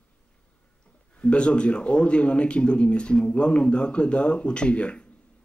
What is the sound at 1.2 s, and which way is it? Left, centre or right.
Speech, left.